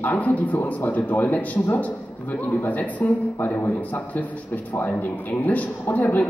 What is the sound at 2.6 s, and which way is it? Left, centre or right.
A man's voice, left.